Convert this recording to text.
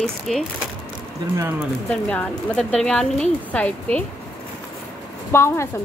इसके दरमियान वाले, दरमियान मतलब दरमियान में नहीं, साइड पे पाँव है।